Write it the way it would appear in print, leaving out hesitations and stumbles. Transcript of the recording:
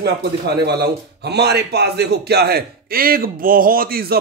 मैं आपको दिखाने वाला हूं। हमारे पास देखो क्या है, एक बहुत ही।